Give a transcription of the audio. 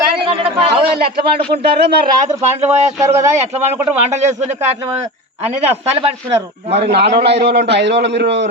వాళ్ళు ఎట్లా వండుకుంటారు మరి? రాత్రి పంటలు పోయేస్తారు కదా, ఎట్లా వండుకుంటారు? వంటలు చేసుకునే అట్లా అనేది అస్సలు పట్టుకున్నారు. మరి 4 రోజులు 5 రోజులు అంటే 5 రోజులు మీరు.